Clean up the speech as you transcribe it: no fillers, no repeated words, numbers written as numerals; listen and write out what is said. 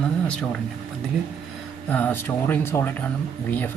സ്റ്റോറിന്റെ. അപ്പോൾ ഇതിൽ storing സോളിഡാണ് VF.